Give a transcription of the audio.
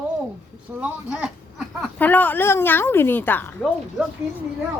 โอ้ ทะเลาะแท้ ทะเลาะเรื่องหยังเดี๋ยวนี้ตา โย่ เรื่องกินนี่แล้ว